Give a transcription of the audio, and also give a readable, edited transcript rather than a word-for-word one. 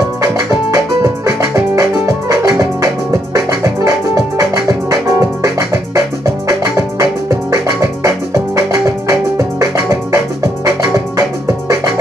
(no speech)